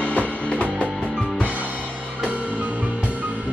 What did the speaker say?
(no speech)